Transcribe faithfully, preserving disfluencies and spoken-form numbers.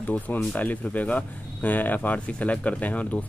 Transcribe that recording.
दो सौ उनतालीस रुपये का F R C select करते हैं और दो।